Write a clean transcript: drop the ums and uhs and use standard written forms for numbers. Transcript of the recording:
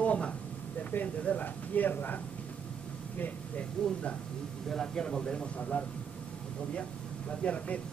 Depende de la tierra que fecunda, de la tierra volveremos a hablar otro día, la tierra que